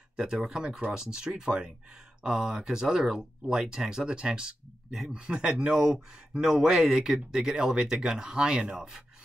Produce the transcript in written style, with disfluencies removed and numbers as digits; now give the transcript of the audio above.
that they were coming across in street fighting, because other light tanks, other tanks had no way they could elevate the gun high enough.